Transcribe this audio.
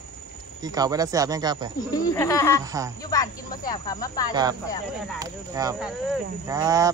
กินข้าวไปแล้วแซ่บยังครับ อยู่บ้านกินบ่แซ่บค่ะ มาป่า ครับ แซ่บ ครับ ครับ